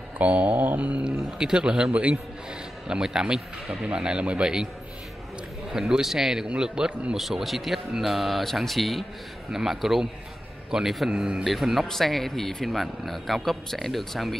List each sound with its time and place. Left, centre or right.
0.2 s speech: right
1.0 s a man's voice: centre
3.3 s speech: centre
3.8 s speech: centre
5.7 s a man's voice: centre
7.2 s a man's voice: centre
11.4 s speech: centre